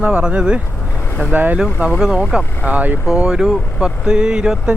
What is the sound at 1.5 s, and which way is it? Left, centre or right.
Speech, centre.